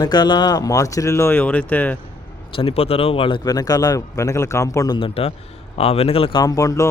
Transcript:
వెనకాల మార్చరీలో ఎవరైతే చనిపోతారో వాళ్ళకి వెనకాల కాంపౌండ్ ఉందంట. ఆ వెనకాల కాంపౌండ్లో